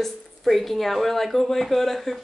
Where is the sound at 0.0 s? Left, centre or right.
Centre.